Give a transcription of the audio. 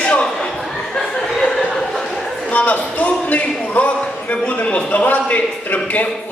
На наступний урок ми будемо здавати стрибки.